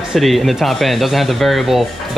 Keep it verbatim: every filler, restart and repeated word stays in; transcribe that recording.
In the top end, doesn't have the variable.